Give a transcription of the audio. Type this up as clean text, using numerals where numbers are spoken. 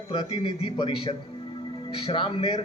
प्रतिनिधी परिषद, श्रामनेर.